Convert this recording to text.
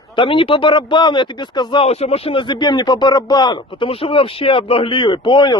Та мені по барабану, я тобі сказав, що машина заб'є, мені по барабану, потому що ви вообще обнагліли, понял?